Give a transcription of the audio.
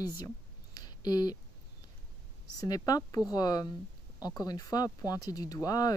Vision. Et ce n'est pas pour, encore une fois, pointer du doigt.